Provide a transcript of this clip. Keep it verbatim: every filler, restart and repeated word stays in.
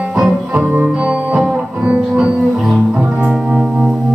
(no speech)